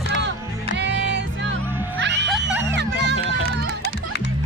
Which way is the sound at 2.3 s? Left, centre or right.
Centre.